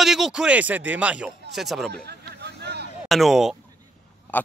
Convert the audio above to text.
Di Cuccurese, De Maio, senza problemi. A.